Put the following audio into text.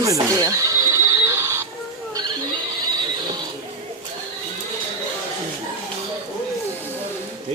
İstiyor.